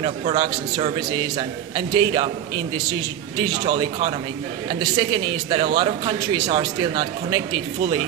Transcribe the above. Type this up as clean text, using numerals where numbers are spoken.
Products and services and data in this digital economy. And the second is that a lot of countries are still not connected fully.